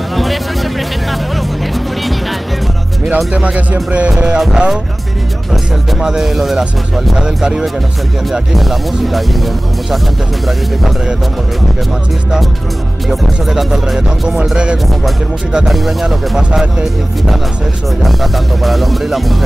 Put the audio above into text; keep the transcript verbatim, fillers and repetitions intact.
Por eso se presenta solo, porque es original. Mira, un tema que siempre he hablado es el tema de lo de la sexualidad del Caribe, que no se entiende aquí en la música, y mucha gente siempre critica el reggaetón porque dice que es machista, y yo pienso que tanto el reggaetón como el reggae, como cualquier música caribeña, lo que pasa es que incitan al sexo, ya está, tanto para el hombre y la mujer.